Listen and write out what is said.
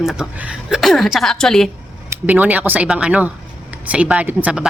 Na to. Tsaka actually, binoni ako sa ibang ano, sa iba dito sa baba.